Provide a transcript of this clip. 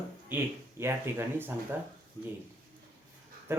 1 या ठिकाणी सांगता येईल. तर.